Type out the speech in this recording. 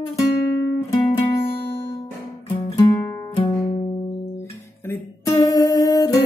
अनि।